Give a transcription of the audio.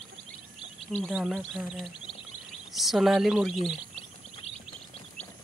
दाना खा रहा है। सोनाली मुर्गी है।